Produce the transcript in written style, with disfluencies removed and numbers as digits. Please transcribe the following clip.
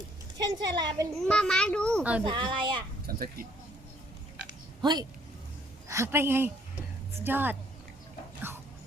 เช่นชลาเป็น มามาดู ภาษาอะไรอ่ะ สันสกฤต เฮ้ย หักได้ไง สุดยอด